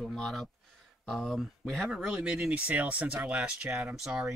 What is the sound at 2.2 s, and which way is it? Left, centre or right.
Speech, centre.